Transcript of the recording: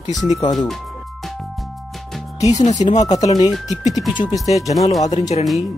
తీసింది కాదు. తీసిన సినిమా కథలని తిప్పి తిప్పి చూపిస్తే జనాలు ఆదరించరని.